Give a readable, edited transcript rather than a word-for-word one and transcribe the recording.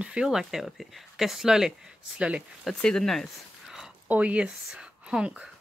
Feel like they were. Okay, slowly, slowly. Let's see the nose. Oh yes, honk.